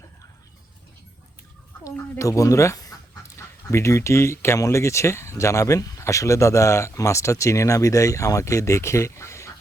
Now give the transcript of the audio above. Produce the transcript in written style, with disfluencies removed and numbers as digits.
তো বন্ধুরা, ভিডিওটি কেমন লেগেছে জানাবেন। আসলে দাদা মাছটা চিনে না বিদায় আমাকে দেখে।